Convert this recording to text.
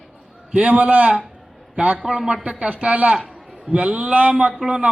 ಕೇವಲ ಕಾಕೋಳ ಮಟ್ಟಕ್ಕೆ ಅಷ್ಟೇ ಅಲ್ಲ, ಇವೆಲ್ಲ ಮಕ್ಕಳು.